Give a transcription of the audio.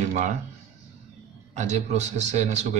નિર્માણ. આ જે પ્રોસેસ છે એને શું?